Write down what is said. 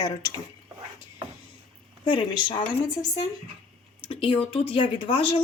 Перемішали ми це все. І отут я відважила.